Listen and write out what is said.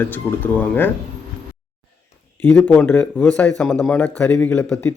வச்சு கொடுத்துருவாங்க. இது போன்று விவசாய சம்பந்தமான கருவிகளை பற்றி.